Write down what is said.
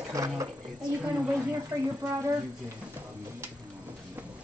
Are you going to wait here for your brother? You get a.